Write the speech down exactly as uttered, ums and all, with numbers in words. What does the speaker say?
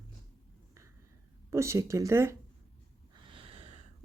Bu şekilde.